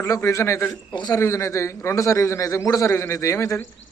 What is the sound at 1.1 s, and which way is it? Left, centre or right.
A man's voice, left.